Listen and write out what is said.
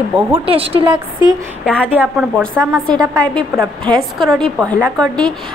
ବହୁତ ଟେଷ୍ଟି ଲାଗ୍ସି। ଇହାଦେ ଆପଣ ବର୍ଷା ମାସେ ଏଇଟା ପାଇବେ, ପୁରା ଫ୍ରେଶ୍ କରଡ଼ି, ପହେଲା କରଡ଼ି।